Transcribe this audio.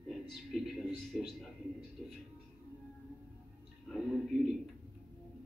That's because there's nothing to defend. I want beauty.